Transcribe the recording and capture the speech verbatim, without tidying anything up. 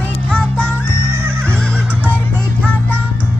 बैठा था, पीठ पर बैठा था।